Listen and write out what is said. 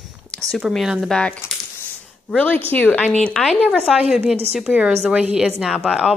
Superman on the back. Really cute. I mean, I never thought he would be into superheroes the way he is now, but all